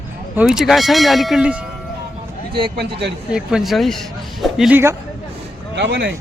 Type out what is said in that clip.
भाऊची काय सांगली अलीकडली? तिचे 1.45. 1.45. इली का? गाभण आहे.